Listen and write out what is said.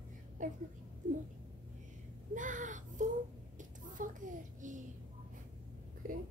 I really need the money. Nah, fool. Get the fuck out of here. Okay.